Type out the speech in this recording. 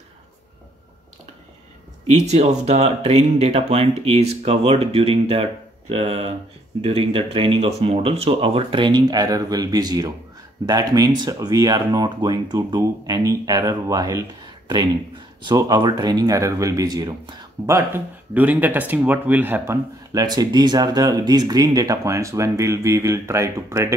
Each of the training data point is covered during the training of model, so our training error will be 0. That means we are not going to do any error while training, so our training error will be 0. But during the testing, what will happen? Let's say these are these green data points, when we will try to predict.